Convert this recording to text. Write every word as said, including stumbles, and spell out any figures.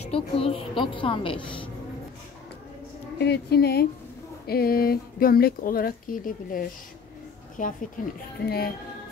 dokuz doksan beş. Evet, yine e, gömlek olarak giyilebilir. Kıyafetin üstüne.